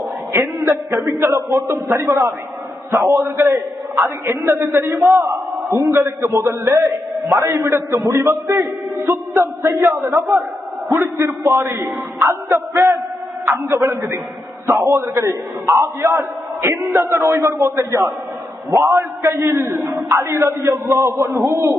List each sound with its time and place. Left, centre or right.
0.3 s a man's voice: right
0.9 s a man's voice: right
16.6 s a man's voice: right
16.8 s a man's voice: right